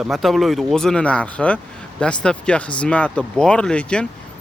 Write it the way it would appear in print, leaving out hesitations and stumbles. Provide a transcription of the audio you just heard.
Motoblokni o'zini narxi, доставка xizmati bor, lekin.